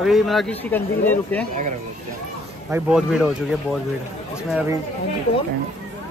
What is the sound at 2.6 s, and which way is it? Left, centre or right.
Speech, centre.